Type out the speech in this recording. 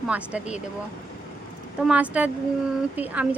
মাছটা দিয়ে দেবো। তো মাছটা আমি।